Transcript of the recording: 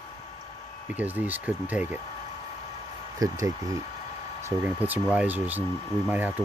Because these couldn't take it. Couldn't take the heat. So we're going to put some risers, and we might have to